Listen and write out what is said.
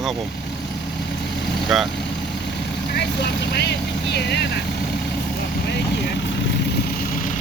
ครับผม ก็ ไอ้ส่วนสมัยพี่กี้เนี่ยนะ สมัยกี้นะ